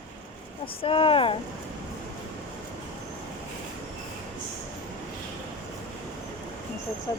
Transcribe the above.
Pastor. Masadsad.